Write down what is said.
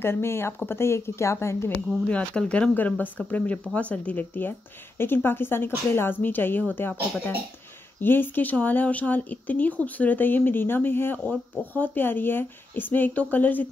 घर में आपको पता ही है कि क्या पहन के मैं घूम रही हूँ आजकल, गरम गरम बस कपड़े, मुझे बहुत सर्दी लगती है, लेकिन पाकिस्तानी कपड़े लाजमी चाहिए होते हैं, आपको पता है। ये इसकी शॉल है और शॉल इतनी खूबसूरत है, ये मदीना में है और बहुत प्यारी है। इसमें एक तो कलर्स इतने।